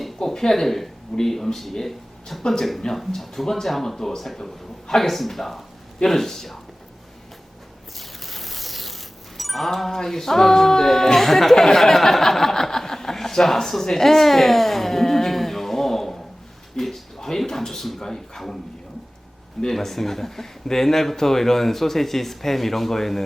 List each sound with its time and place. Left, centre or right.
0.3 s a man's voice: centre
7.9 s a sound: centre
9.4 s music: centre
16.7 s speech: centre
19.6 s a man's voice: centre